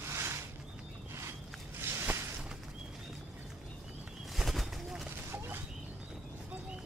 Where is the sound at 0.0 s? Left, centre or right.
Right.